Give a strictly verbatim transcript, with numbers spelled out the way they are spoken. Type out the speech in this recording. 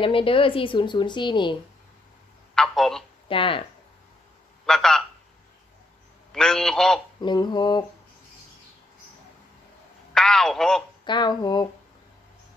นำเด้อสี่ศูนย์ศูนย์สี่นี่ ครับผม จ้า แล้วก็หนึ่งหก หนึ่งหก เก้าหก เก้าหก